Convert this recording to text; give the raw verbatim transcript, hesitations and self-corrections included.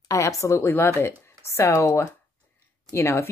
I absolutely love it. So, you know, if